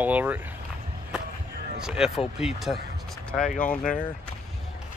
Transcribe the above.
All over it. There's a FOP tag on there.